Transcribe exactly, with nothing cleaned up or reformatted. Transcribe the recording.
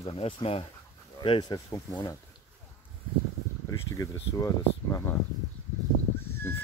Dann erstmal, der ist jetzt fünf Monate. Richtige Dressur, das machen wir.